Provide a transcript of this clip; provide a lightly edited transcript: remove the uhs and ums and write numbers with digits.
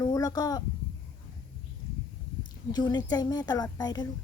รู้แล้วก็ อยู่ในใจแม่ตลอดไปนะลูก